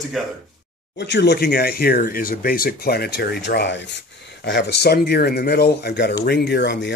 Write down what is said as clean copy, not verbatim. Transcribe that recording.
Together. What you're looking at here is a basic planetary drive. I have a sun gear in the middle, I've got a ring gear on the